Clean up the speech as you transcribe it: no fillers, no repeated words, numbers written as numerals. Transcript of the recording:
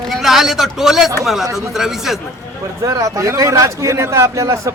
इकडे आले तर टोलेच तुम्हाला, आता दुसरा विषयच नाही. पण जर आता एकही राजकीय नेता आपल्याला.